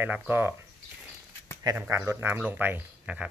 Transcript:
รับก็ ให้ทำการรดน้ำลงไปนะครับ